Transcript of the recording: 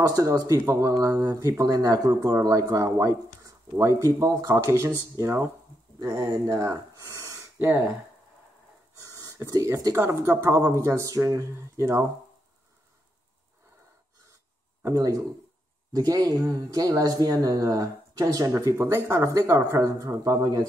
Most of those people in that group were like white people, Caucasians, you know, and yeah, if they got a problem against, you know, I mean, like the gay, lesbian, and transgender people, they got a problem against.